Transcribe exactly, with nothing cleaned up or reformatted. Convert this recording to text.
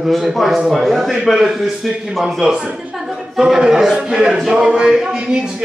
Proszę Państwa, ja tej beletrystyki mam dosyć. To jest pierdoły i nic.